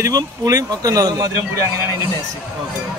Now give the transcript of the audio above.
എരിവും പുളിയും ഒക്കെ ഉണ്ടാവും. മധുരം പുളി, അങ്ങനെയാണ് അതിന്റെ ടേസ്റ്റ്.